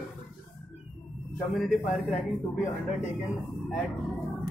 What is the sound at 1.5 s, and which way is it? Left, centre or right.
Speech, centre.